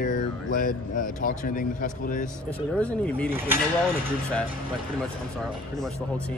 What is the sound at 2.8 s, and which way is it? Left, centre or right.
Speech, centre.